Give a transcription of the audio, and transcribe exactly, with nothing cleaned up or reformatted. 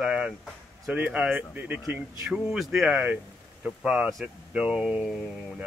Lion. So the eye, the, the king choose the eye to pass it down.